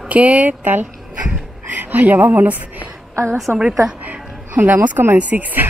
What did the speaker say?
¿Qué tal? Allá vámonos a la sombrita. Andamos como en zigzag.